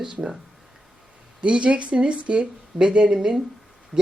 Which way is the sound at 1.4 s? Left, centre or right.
Right.